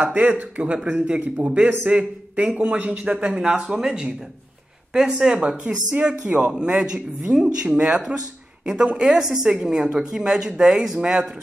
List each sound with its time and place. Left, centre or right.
0.0 s a man's voice: right